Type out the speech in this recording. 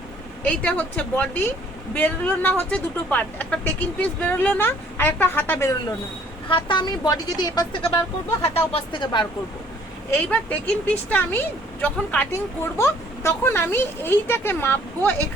এইটা হচ্ছে বডি, বেরোলো না হচ্ছে দুটো পার্ট, একটা টেকিন পিস বেরোলো না আর একটা হাতা বেরোলো না। হাতা আমি বডি যদি এপাশ থেকে বার করব, হাতা ওপাশ থেকে বার করব। এইবার টেকিন পিসটা আমি যখন কাটিং করব তখন আমি এইটাকে মাপবো।